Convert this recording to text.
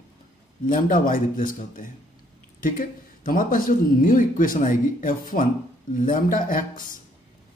Lambda Y replace करते हैं, ठीक है। तो हमारे पास जो न्यू इक्वेशन आएगी F1 lambda x।